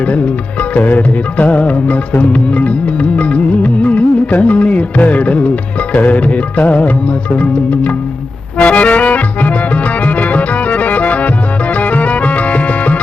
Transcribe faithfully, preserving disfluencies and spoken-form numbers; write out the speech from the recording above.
കടൽ കരെ താമസം, കണ്ണീർ കടൽ കരെ താമസം.